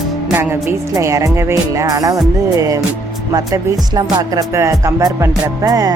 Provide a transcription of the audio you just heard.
நாங்கள் பீச்சில் இறங்கவே இல்லை. ஆனால் வந்து மற்ற பீச்லாம் பார்க்குறப்ப கம்பேர் பண்ணுறப்ப.